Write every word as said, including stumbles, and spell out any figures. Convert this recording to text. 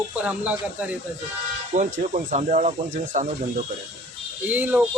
ઉપર હમલા કરતા રહેતા છે. કોણ છે, કોણ સામેવાળા કોણ છે, શાનો ધંધો કરે છે? એ લોકો.